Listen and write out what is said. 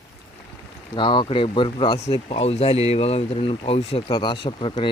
गावाकडे भरपूर असे पाऊस झालेले बघा मित्रांनो, पाहू शकतात अशा प्रकारे.